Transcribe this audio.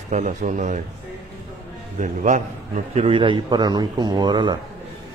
Está la zona del bar. No quiero ir ahí para no incomodar a la